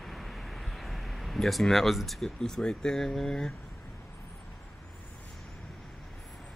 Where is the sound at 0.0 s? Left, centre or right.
Centre.